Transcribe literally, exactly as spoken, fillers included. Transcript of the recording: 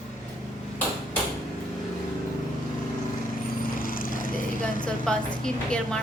ಅದೇ ಈಗ ಒಂದು ಸ್ವಲ್ಪ ಸ್ಕಿನ್ ಕೇರ್ ಮಾಡಿ.